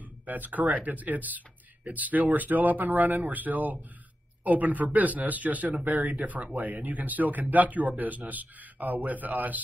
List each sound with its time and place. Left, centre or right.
0.3 s speech: right